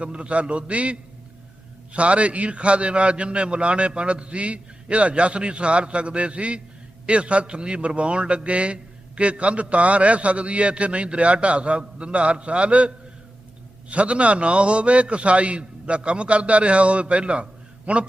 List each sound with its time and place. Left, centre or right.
0.0 s a man's voice: right
13.9 s a man's voice: right